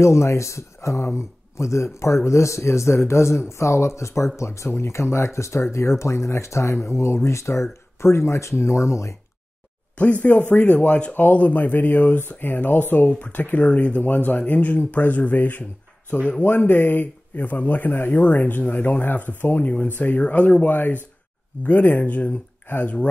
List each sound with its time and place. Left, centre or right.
0.0 s speech: left
9.9 s speech: left